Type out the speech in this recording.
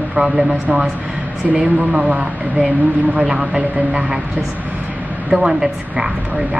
Problem as long as sila yung gumawa, then hindi mo kailangan palitan lahat. Just the one that's cracked or